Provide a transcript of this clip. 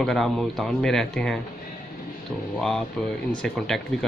अगर आप मुल्तान में रहते हैं तो आप इनसे कांटेक्ट भी कर।